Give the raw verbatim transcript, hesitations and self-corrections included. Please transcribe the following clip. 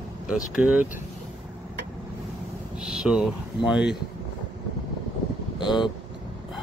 That's good. So my uh,